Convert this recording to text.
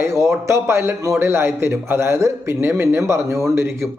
Auto pilot മോഡിലായിത്തീരും. അതായത് പിന്നെയും പിന്നെയും പറഞ്ഞുകൊണ്ടിരിക്കും.